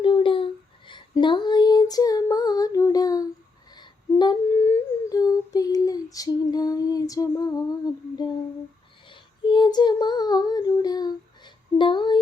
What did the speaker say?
నా యజమానుడా, నన్ను పిలచిన యజమానుడా, యజమానుడా, నా.